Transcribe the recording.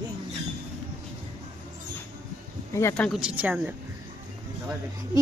Ya están cuchicheando.